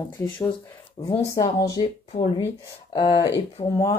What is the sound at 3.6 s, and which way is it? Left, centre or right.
Speech, left.